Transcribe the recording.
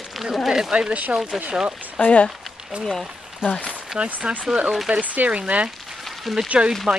A little bit of over the shoulder shot. Oh yeah. Oh yeah. Nice. Nice little bit of steering there from the Jodmeister.